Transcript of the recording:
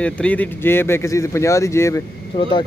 30 دی جیب اے، کسے دی 50 دی جیب اے۔ چلو تاں۔